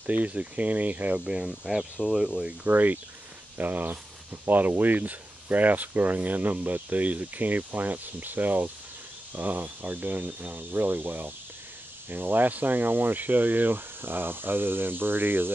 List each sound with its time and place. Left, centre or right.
0.0 s speech: right
1.2 s speech: centre
2.6 s speech: right